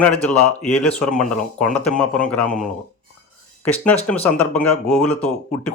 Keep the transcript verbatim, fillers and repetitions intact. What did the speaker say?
కాకినాడ జిల్లా ఏలేశ్వరం మండలం కొండతిమ్మాపురం గ్రామంలో కృష్ణాష్టమి సందర్భంగా గోవులతో ఉట్టి.